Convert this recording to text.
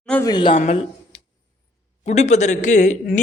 உணவில்லாமல், குடிப்பதற்கு.